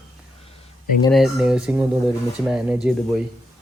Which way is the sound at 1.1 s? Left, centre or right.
Centre.